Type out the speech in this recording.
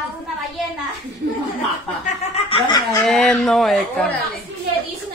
Una ballena. No, Eka. Si le dicen.